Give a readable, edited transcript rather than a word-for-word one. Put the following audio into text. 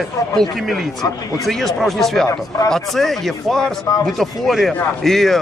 Полки міліції. Оце є справжнє свято. А це є фарс, бутафорія і.